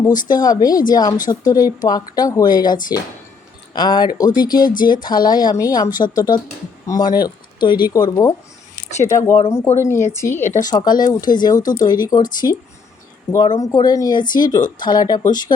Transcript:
বুঝতে হবে যে আমসত্ত্বর এই পাকটা হয়ে গেছে। আর ওদিকে যে থালায় আমি আমসত্ত্বটা মানে তৈরি করব সেটা গরম করে নিয়েছি। এটা সকালে উঠে যেহেতু তৈরি করছি, গরম করে নিয়েছি, থালাটা পরিষ্কার।